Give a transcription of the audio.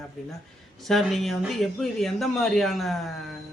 அப்படின்னா, சார் நீங்கள் வந்து எப்படி எந்த மாதிரியான